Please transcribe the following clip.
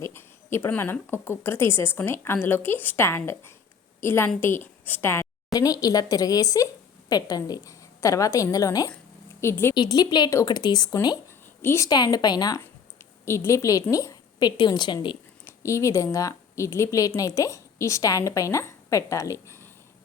ఇప్పుడు మనం ఒక కుక్కర్ తీసేసుకుని అందులోకి స్టాండ్, ఇలాంటి స్టాండ్ని ఇలా తిరిగేసి పెట్టండి. తర్వాత ఇందులోనే ఇడ్లీ ప్లేట్ ఒకటి తీసుకుని ఈ స్టాండ్ పైన ఇడ్లీ ప్లేట్ని పెట్టి ఉంచండి. ఈ విధంగా ఇడ్లీ ప్లేట్ని అయితే ఈ స్టాండ్ పైన పెట్టాలి.